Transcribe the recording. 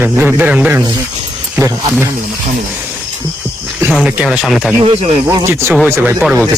বেরোন বেরোন বেরোন, আপনি ক্যামেরার সামনে থাকেন। কিচ্ছু হয়েছে ভাই, পরে বলতেছি।